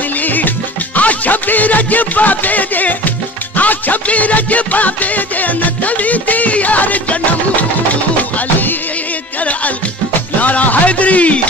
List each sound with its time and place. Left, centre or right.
0.9 s music: left
10.4 s speech: left